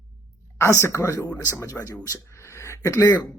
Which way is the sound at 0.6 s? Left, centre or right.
Left.